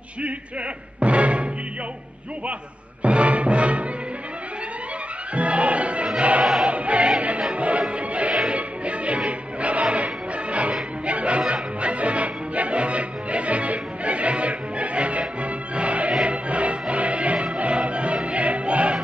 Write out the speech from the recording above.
Молчите, или я убью вас!